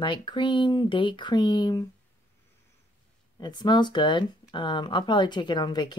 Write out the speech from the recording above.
Night cream, day cream. It smells good. I'll probably take it on vacation.